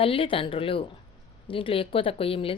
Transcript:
తల్లిదండ్రులు. దీంట్లో ఎక్కువ తక్కువ ఏం లేదు.